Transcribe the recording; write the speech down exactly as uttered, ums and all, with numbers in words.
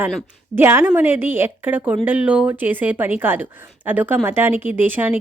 ధ్యానం ధ్యానం అనేది ఎక్కడ కొండల్లో చేసే పని కాదు. అదొక మతానికి, దేశానికి.